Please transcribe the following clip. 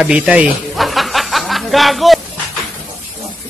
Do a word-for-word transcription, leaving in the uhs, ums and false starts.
Bitay. Gago!